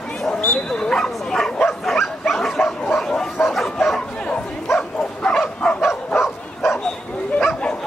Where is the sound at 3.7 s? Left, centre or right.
Centre.